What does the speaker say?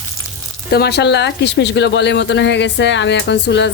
তো মাশাআল্লাহ কিশমিশগুলো বলের মতন হয়ে গেছে। আমি এখন চুলা